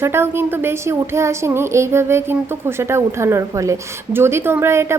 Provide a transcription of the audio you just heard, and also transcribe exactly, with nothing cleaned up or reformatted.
খোসাটাও কিন্তু বেশি উঠে আসেনি এইভাবে কিন্তু খোসাটা উঠানোর ফলে। যদি তোমরা এটা